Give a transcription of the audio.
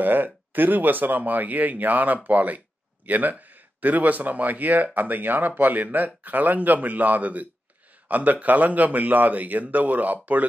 திருவசனமாகிய ஞானப்பாலை என, திருவசனமாகிய அந்த ஞானப்பால் என்ன? களங்கம் இல்லாதது. அந்த களங்கம் இல்லாத எந்த ஒரு அப்பழுக்கும்.